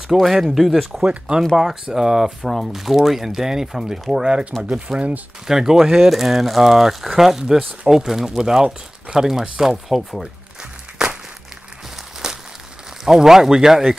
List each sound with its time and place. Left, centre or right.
0.1 s speech: centre
2.4 s speech: centre; by 5.0 s right
5.5 s speech: centre
9.8 s speech: centre
10.2 s crumpling: centre
12.2 s crumpling: centre
13.0 s speech: centre